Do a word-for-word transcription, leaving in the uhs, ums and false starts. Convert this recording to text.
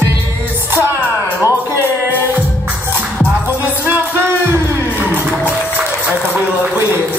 It's time, окей. Аплодисменты! Это было, были.